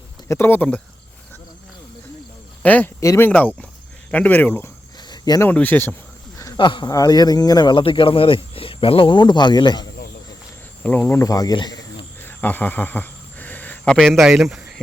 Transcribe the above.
എത്ര പോത്തുണ്ട്? എരുമയും കിടാവും, രണ്ടുപേരേ ഉള്ളൂ. എന്നെ കൊണ്ട് വിശേഷം? ആ ആളിയൻ ഇങ്ങനെ വെള്ളത്തിൽ കിടന്നേരെ. വെള്ളം ഉള്ളതുകൊണ്ട് ഭാഗ്യല്ലേ, വെള്ളം ഉള്ളതുകൊണ്ട് ഭാഗ്യല്ലേ. ആ ഹാ ഹാ ഹാ. അപ്പോൾ എന്തായാലും.